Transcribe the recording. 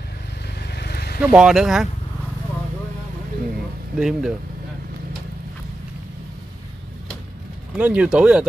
Nó bò được hả? Ừ, đi không được. Nó nhiêu tuổi rồi?